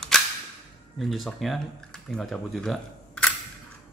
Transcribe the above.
Ini nyusoknya tinggal cabut juga.